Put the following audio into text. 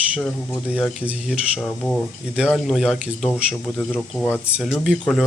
Буде якість гірша, або ідеальну якість, довше буде друкуватися. Любі кольори.